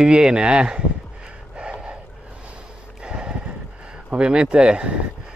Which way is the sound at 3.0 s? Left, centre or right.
Centre.